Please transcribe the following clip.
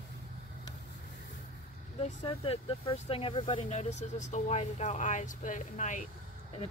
They said that the first thing everybody notices is the whited out eyes, but at night.